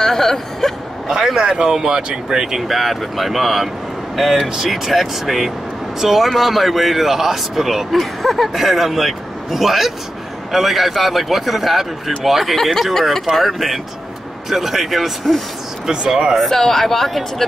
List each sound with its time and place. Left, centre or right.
0.0 s speech: centre
1.0 s a man's voice: centre
1.4 s speech: right
2.7 s speech: centre
16.3 s speech: centre